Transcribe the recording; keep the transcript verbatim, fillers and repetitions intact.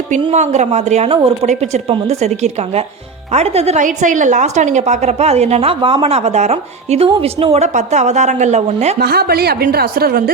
பின்வாங்குற மாதிரியான ஒரு புடைப்பு சிற்பம் வந்து செதுக்கியிருக்காங்க. அடுத்தது ரைட் சைடில் லாஸ்ட்டாக நீங்கள் பார்க்குறப்ப அது என்னன்னா வாமன அவதாரம். இதுவும் விஷ்ணுவோட பத்து அவதாரங்களில் ஒன்று. மகாபலி அப்படின்ற அசுரர் வந்து.